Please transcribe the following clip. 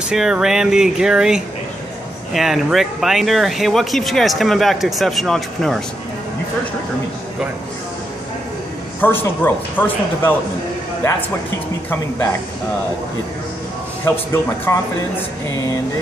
Here, Randy, Gary, and Rick Binder. Hey, what keeps you guys coming back to Exceptional Entrepreneurs? You first, Rick, or me? Go ahead. Personal growth, personal development. That's what keeps me coming back. It helps build my confidence, and